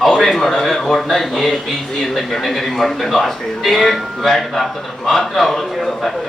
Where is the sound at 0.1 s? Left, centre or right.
Centre.